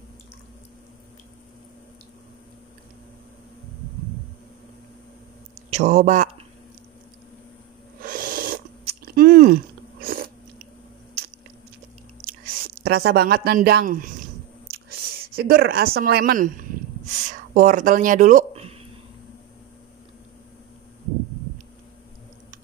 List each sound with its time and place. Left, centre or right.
5.7 s speech: right
8.0 s chewing: right
12.3 s speech: right
14.7 s a sound: right